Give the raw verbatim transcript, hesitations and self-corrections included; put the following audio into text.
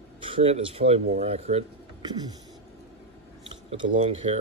Print is probably more accurate. Got the long hair.